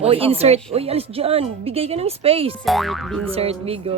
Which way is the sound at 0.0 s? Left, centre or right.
Right.